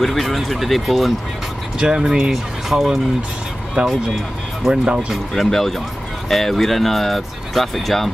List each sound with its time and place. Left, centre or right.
0.0 s speech: centre
1.9 s speech: centre
2.3 s speech: centre
4.6 s speech: centre
5.3 s speech: centre